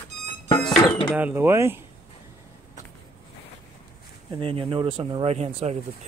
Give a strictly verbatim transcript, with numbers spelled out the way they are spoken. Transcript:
Set that out of the way. And then you'll notice on the right hand side of the